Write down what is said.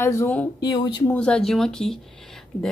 Mais um e último usadinho aqui.